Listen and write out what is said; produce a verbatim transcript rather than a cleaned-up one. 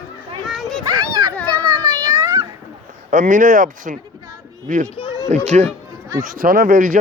Ben, de ben yapacağım ama ya. Ha, Mine yapsın. Bir, iki, üç. Sana vereceğim.